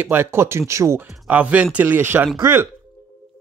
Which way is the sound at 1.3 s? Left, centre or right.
Centre.